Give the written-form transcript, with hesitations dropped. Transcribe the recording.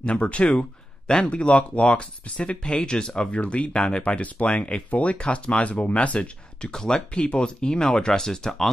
Number two, then LeadLock locks specific pages of your lead magnet by displaying a fully customizable message to collect people's email addresses to